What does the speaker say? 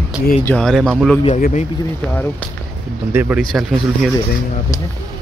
ये जा रहे हैं मामू लोग भी आगे, मैं ही पीछे पीछे जा रहा हूँ। बंदे बड़ी सेल्फियाँ सुल्फियाँ ले रहे हैं यहाँ पे।